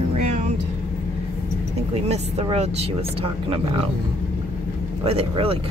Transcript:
Around. I think we missed the road she was talking about. Boy, they really